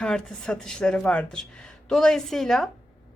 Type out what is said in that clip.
Kartı satışları vardır. Dolayısıyla